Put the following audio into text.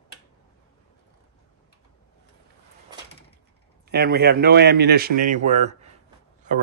And we have no ammunition anywhere.